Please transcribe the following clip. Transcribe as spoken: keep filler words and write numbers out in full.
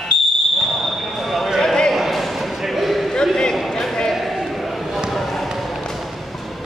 停，停，停。